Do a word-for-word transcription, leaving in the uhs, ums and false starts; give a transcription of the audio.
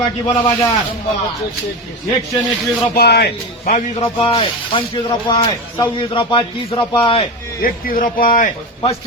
बाकी बोला बाजार. एकशे एकवीस रुपये, बावीस रुपये, पंचवीस रुपये, सव्वीस रुपये, तीस रुपये, एकतीस रुपये, पस्तीस.